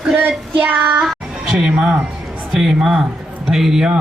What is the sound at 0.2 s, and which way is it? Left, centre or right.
Child singing, right.